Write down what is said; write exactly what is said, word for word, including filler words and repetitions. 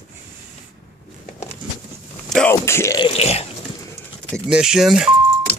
Okay. Ignition.